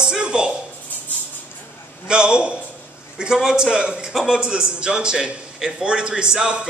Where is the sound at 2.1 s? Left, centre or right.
Right.